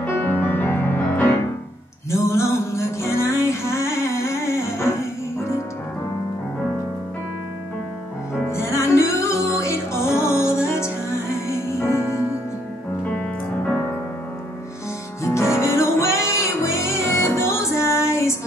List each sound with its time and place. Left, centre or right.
0.0 s music: left
2.0 s music: left
8.5 s music: left
13.7 s music: left
15.2 s music: left